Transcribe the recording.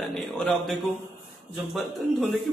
नहीं। और आप देखो जब बर्तन धोने की।